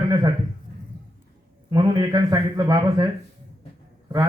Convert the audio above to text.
करण्यासाठी. म्हणून एकाने सांगितलं, बाबासाहेब.